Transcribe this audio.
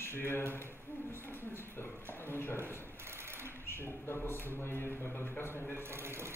Și nu, stați să discutăm, stăm în încearcă. Și dacă o să mai planificați, mai mergi la concurs?